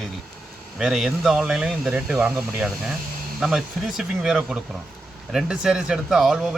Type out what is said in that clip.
வேறு எந்த ஆன்லைன்லையும் இந்த ரேட்டு வாங்க முடியாதுங்க. நம்ம ஃப்ரீ ஷிப்பிங் வேறு கொடுக்குறோம். ரெண்டு சாரீஸ் எடுத்தால் ஆல் ஓவர்.